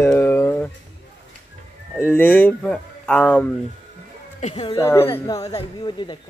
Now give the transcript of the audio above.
Leave some No, it's like we would do the.